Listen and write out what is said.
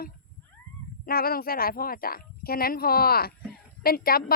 น้ำไม่ต้องใส่หลายพอจ้ะแค่นั้นพอ เป็นจับ